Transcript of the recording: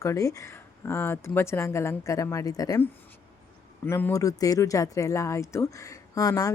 ತುಂಬ ಚೆನ್ನಾಗಿ ಅಲಂಕಾರ ಮಾಡಿದ್ದಾರೆ. ನಮ್ಮೂರು ತೇರು ಜಾತ್ರೆ ಎಲ್ಲ ಆಯಿತು. ನಾವು.